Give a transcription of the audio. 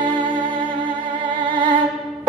(no speech)